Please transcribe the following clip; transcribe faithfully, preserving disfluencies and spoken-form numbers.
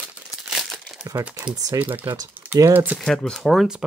If I can say it like that. Yeah, it's a cat with horns, but